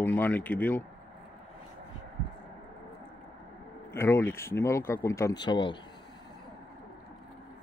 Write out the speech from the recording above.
Он маленький был, ролик снимал, как он танцевал.